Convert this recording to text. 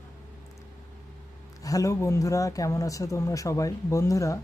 Hello বন্ধুরা, কেমন আছো তোমরা সবাই? বন্ধুরা,